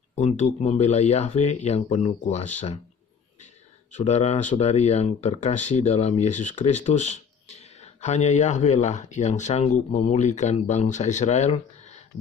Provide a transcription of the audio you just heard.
Untuk membela Yahweh yang penuh kuasa. Saudara-saudari yang terkasih dalam Yesus Kristus, hanya Yahweh lah yang sanggup memulihkan bangsa Israel.